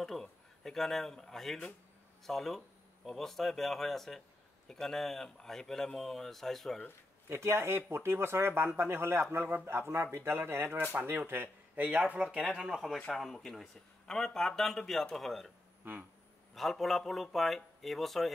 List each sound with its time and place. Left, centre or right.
0.0 s speech: centre
7.2 s a man's voice: right
10.9 s a man's voice: right
12.2 s speech: centre
12.4 s speech: centre
15.8 s speech: right
16.5 s speech: centre